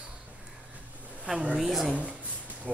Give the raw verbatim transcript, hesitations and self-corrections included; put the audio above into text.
I'm wheezing.